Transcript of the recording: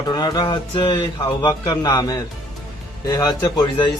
ঘটনাটা হচ্ছে আবু বাক্কার নামের, এ হচ্ছে পরিযায়ী।